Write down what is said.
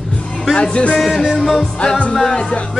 Been spending most our lives.